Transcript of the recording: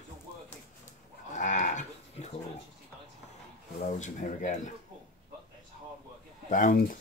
Ah, cool. Loads in here again. Bound.